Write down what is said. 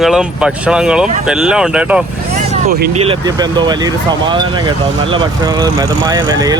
ഭക്ഷണങ്ങളും എല്ലാം ഉണ്ട് കേട്ടോ. ഇന്ത്യയിലെത്തിയപ്പോൾ എന്തോ വലിയൊരു സമാധാനം കേട്ടോ. നല്ല ഭക്ഷണങ്ങൾ മിതമായ വിലയിൽ.